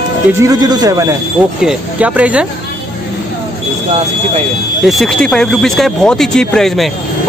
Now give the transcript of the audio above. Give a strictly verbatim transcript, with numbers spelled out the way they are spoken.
ये zero zero seven है। Okay, क्या प्राइस है इसका? सिक्सटी फाइव है। ये sixty five rupees का है, बहुत ही चीप प्राइस में।